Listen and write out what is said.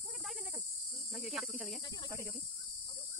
ये देखिए, यहाँ पे शूटिंग चल रही है।